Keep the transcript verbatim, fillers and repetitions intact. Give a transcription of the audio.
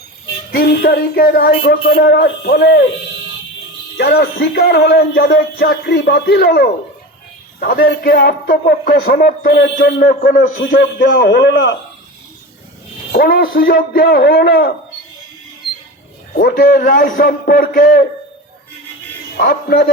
তিন তারিখে রায় ঘোষণার ফলে যারা শিকার হলেন, যাদের চাকরি বাতিল হলো, তাদেরকে আত্মপক্ষ সমর্থনের জন্য কোনো সুযোগ দেওয়া হলো না, কোনো সুযোগ দেওয়া হলো না। কোর্টের রায় সম্পর্কে আপনাদের।